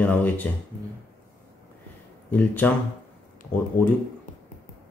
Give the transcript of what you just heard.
나오겠지. 1.56.